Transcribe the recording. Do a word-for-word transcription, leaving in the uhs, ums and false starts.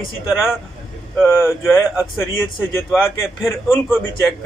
इसी तरह जो है अक्सरियत से जितवा के फिर उनको भी चेक।